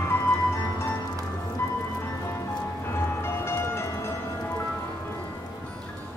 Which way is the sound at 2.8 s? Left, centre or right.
Left.